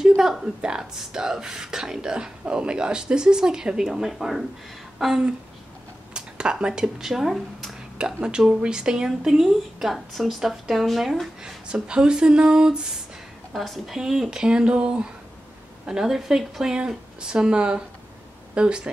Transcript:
Do about that stuff, kinda. Oh my gosh, this is like heavy on my arm. Got my tip jar, got my jewelry stand thingy, got some stuff down there, some post-it notes, some paint, candle, another fake plant, some those things.